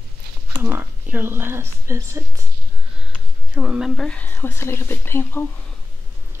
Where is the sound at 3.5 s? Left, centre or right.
Centre.